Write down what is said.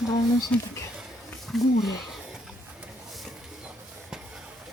Bo one są takie góry.